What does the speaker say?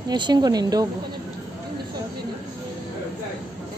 Ya shingo ni ndogo.